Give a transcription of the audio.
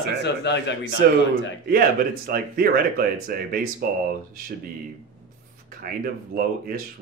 So it's not exactly non-contact. Yeah, but it's like theoretically, I'd say baseball should be kind of low-ish.